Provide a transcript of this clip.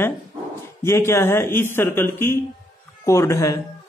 ये क्या है, इस सर्कल की कॉर्ड है।